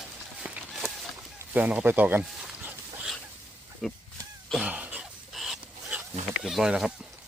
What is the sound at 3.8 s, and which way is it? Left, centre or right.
Speech, centre.